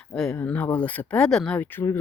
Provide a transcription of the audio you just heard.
На велосипеда, навіть чоловік.